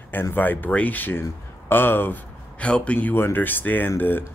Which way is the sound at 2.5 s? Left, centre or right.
Centre.